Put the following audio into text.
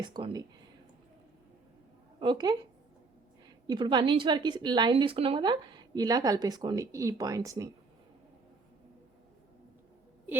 వేసుకోండి. ఓకే, ఇప్పుడు 1 ఇంచ్ వరకు లైన్ తీసుకున్నాం కదా, ఇలా కలిపేసుకోండి ఈ పాయింట్స్ని.